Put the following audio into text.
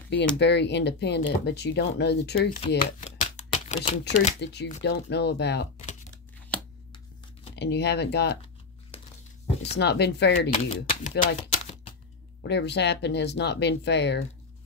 Being very independent, but you don't know the truth yet. There's some truth that you don't know about. And you haven't got, it's not been fair to you. You feel like whatever's happened has not been fair.